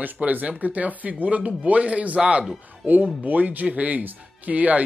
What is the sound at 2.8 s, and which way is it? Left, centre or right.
Speech, right.